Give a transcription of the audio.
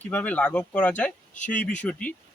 কিভাবে লাঘব করা যায় সেই বিষয়টি।